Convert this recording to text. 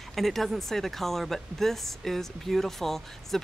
And it doesn't say the color, but this is beautiful.